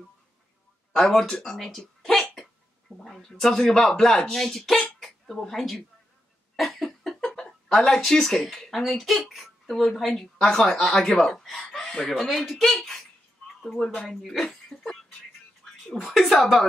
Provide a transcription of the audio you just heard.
I want to... I'm going to kick the wall behind you. Something about Bladge. I'm going to kick the wall behind you. I like cheesecake. I'm going to kick the wall behind you. I can't. I give up. I give up. I'm going to kick the wall behind you. What is that about?